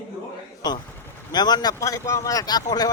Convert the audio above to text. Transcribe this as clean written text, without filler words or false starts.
મહેમાનને પાણી પાવા માટે ટાંકો લેવા.